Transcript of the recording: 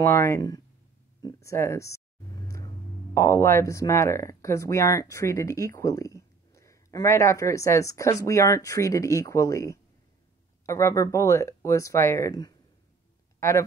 Line says, "All lives matter, because we aren't treated equally." And right after it says, "Because we aren't treated equally," a rubber bullet was fired out of